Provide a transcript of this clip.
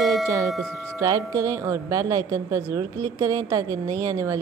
करें, चैनल को सब्सक्राइब करें और बेल आइकन पर ज़रूर क्लिक करें ताकि नई आने वाली।